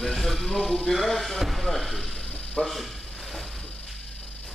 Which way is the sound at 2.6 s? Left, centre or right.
Left.